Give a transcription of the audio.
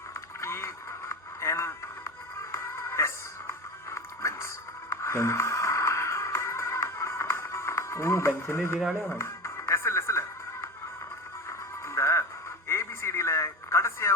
ENS, Benz. Benz. ഓ, ബെൻസിന്റെ എതിരാളിയാണോ? S L, S L. இந்த ஏபிசிடியில கடைசியா.